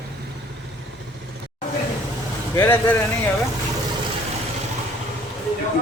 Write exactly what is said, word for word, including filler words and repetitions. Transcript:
ઘેરે ઘેરે નહીં હવે.